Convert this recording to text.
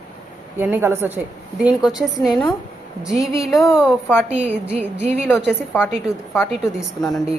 ఇవన్నీ కలర్స్ వచ్చాయి. దీనికి వచ్చేసి నేను జీవీలో వచ్చేసి 42 తీసుకున్నానండి.